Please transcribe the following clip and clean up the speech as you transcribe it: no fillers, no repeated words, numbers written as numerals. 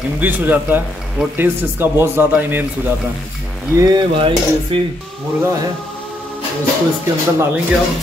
Enrich हो जाता है और टेस्ट इसका बहुत ज़्यादा इनहेंस हो जाता है। ये भाई देसी मुर्गा है, इसको इसके अंदर डालेंगे अब।